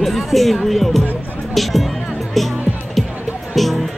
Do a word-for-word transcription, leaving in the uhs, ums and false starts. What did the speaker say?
What you saying, Rio?